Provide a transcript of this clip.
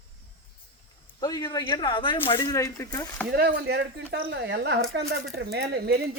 ತಾವು ಈಗ ಇದ್ರಾಗ ಏನಾರ ಆದಾಯ ಮಾಡಿದ್ರೆ ಐತಕ್ಕ? ಇದ್ರಾಗ ಒಂದ್ 2 ಕ್ವಿಂಟಲ್ ಎಲ್ಲ ಹರ್ಕಂದ ಬಿಟ್ರಿ ಮೇಲೆ ಮೇಲಿನ.